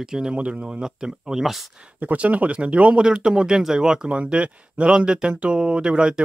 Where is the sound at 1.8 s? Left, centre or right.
Right.